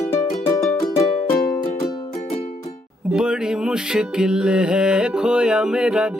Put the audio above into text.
बड़ी मुश्किल है खोया मेरा।